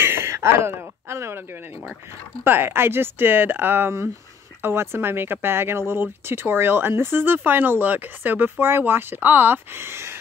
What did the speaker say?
I don't know. I don't know what I'm doing anymore. But I just did a what's in my makeup bag and a little tutorial, and this is the final look. So before I wash it off,